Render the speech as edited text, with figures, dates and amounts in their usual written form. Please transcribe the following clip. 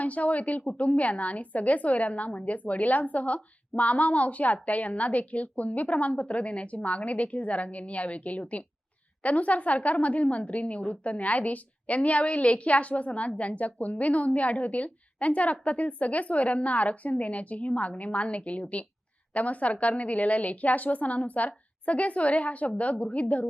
वंशावळीतील कुटुंबियांना आणि सगळे सोयऱ्यांना म्हणजेच वडिलांसह मामा, मावशी, आत्या यांना देखील कुणबी प्रमाणपत्र देण्याची मागणी देखील जरांगेंनी यावेळी केली होती. त्यानुसार सरकारमधील मंत्री, निवृत्त न्यायाधीश यांनी यावेळी लेखी आश्वासनात ज्यांच्या कुणबी नोंदी आढळतील त्यांच्या रक्तातील सगळे सोयऱ्यांना आरक्षण देण्याची ही मागणी मान्य केली होती. त्यामुळे सरकारने दिलेल्या लेखी आश्वासनानुसार सगळे सोयरे हा शब्द गृहीत धरून.